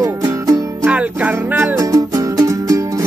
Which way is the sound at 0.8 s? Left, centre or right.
Centre.